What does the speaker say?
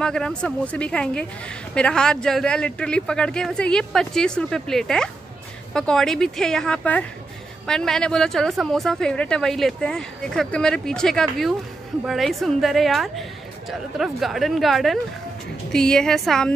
गर्म समोसे भी खाएंगे। मेरा हाथ जल रहा है लिटरली पकड़ के। वैसे ये 25 रुपये प्लेट है। पकौड़ी भी थे यहाँ पर मैंने बोला चलो समोसा फेवरेट है वही लेते हैं। देख सकते हो मेरे पीछे का व्यू बड़ा ही सुंदर है यार, चारों तरफ गार्डन गार्डन। तो ये है सामने।